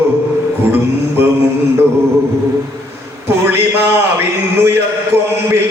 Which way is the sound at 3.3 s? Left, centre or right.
Right.